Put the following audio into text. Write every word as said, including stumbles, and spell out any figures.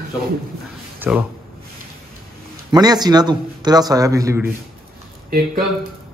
चलो चलो मनी हसी ना तू, तेरा हासा आया पिछली वीडियो। एक।